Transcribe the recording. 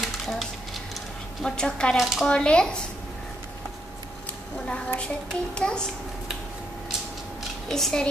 Muchos caracoles, unas galletitas y sería.